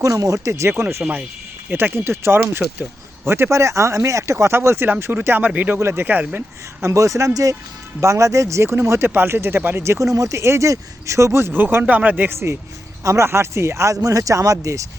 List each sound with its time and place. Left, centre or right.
0.0 s speech: right
6.8 s speech: right
12.3 s speech: right
13.9 s speech: right